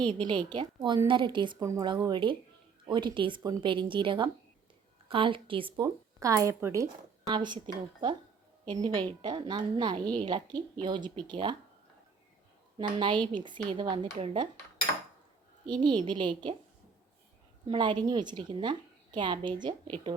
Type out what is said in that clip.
ഇതിലേക്ക് 1.5 ടീസ്പൂൺ മുളക് പൊടി, 1 ടീസ്പൂൺ പെരിഞ്ജീരകം, 1/4 ടീസ്പൂൺ കായപ്പൊടി, ആവശ്യത്തിന് ഉപ്പ് എന്നിവയിട്ട് നന്നായി ഇളക്കി യോജിപ്പിക്കുക. നന്നായി മിക്സ് ചെയ്ത് വന്നിട്ടുണ്ട്. ഇനി ഇതിലേക്ക് നമ്മൾ അരിഞ്ഞു വെച്ചിരിക്കുന്ന ക്യാബേജ് ഇട്ട്.